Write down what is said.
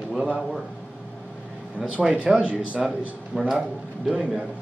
It will not work. And that's why he tells you we're not doing that.